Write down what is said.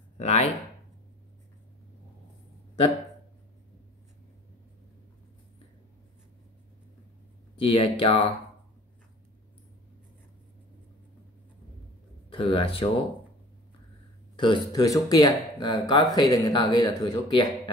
Lấy tích chia cho thừa số, thừa số kia, có khi thì người ta ghi là thừa số kia.